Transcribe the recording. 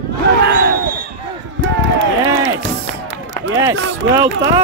Yes! Yes, well done!